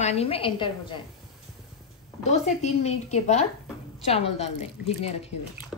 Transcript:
पानी में एंटर हो जाए। 2 से 3 मिनट के बाद चावल डाल दें भीगने रखे हुए।